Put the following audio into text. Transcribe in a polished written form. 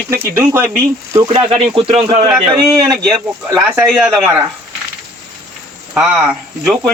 ને કીધું ને કોઈ બી ટુકડા કરીને કૂતરો ખવડાવી ટુકડા કરી અને ઘેર લાશ આવી જાય તમારા. હા, જો કોઈ.